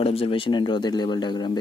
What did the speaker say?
Observation and draw their label diagram.